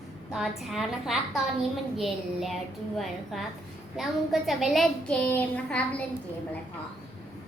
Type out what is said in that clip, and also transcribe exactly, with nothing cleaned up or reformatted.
ตอนเช้านะครับ ตอนนี้มันเย็นแล้วด้วยนะครับ แล้วมันก็จะไปเล่นเกมนะครับ เล่นเกมอะไรพอ